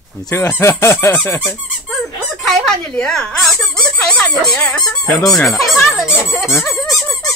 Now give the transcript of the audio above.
你这个这不是开饭的铃啊，这不是开饭的铃，听动静了。开饭了呢。嗯。